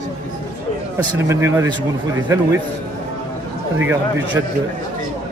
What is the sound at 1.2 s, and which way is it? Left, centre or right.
Speech, centre.